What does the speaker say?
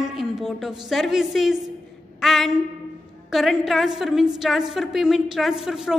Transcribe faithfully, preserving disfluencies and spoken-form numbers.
Import of services, and current transfer means transfer payment, transfer from.